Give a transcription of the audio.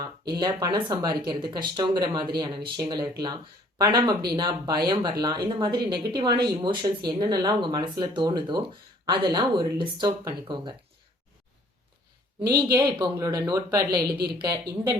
இல்லை பணம் சம்பாதிக்கிறது கஷ்டங்கிற மாதிரியான விஷயங்கள் இருக்கலாம். பணம் அப்படின்னா பயம் வரலாம். இந்த மாதிரி நெகட்டிவான இமோஷன்ஸ் என்னென்னலாம் உங்கள் மனசில் தோணுதோ அதெல்லாம் ஒரு லிஸ்ட் அவுட் பண்ணிக்கோங்க. நீங்கள் இப்போ உங்களோட நோட் பேடில் எழுதியிருக்க இந்த